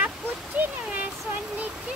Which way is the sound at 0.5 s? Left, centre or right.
Right.